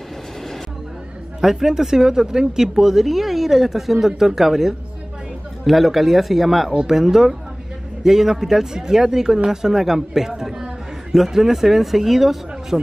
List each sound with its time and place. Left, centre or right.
1.4 s speech: centre
5.7 s speech: centre
6.9 s speech: centre